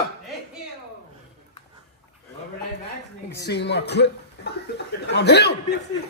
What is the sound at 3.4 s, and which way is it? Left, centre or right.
Speech, left.